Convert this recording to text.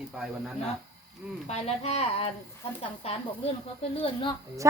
ไปวันนั้นนะ ไปแล้วถ้าคำสั่งศาลบอกเลื่อนก็ค่อยเลื่อนเนาะ เออ